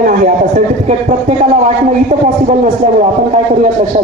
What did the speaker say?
आहे. आता सर्टिफिकेट प्रत्येकाला वाटणं इथं पॉसिबल नसल्यामुळे आपण काय करूयात लक्षात.